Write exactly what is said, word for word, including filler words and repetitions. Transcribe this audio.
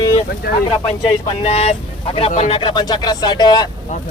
अकरा पंचेचाळीस, पन्नास, अकरा पन्नास, अकरा पंच, अकरा साठ.